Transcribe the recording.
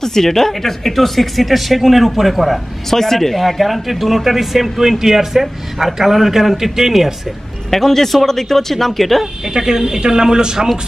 Seat এটা? এটাও 6 সিটের সেগুনের উপরে করা। 6 সিটের? হ্যাঁ, গ্যারান্টি দুটোটারই সেম 20 ইয়ার্সের, আর কালারের গ্যারান্টি 10 ইয়ার্সের। এখন যে সোফাটা দেখতে পাচ্ছি নাম কি এটা? এটার নাম হলো শামুক।